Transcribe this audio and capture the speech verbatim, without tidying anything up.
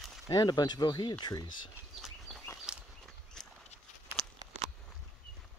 And a bunch of ohia trees.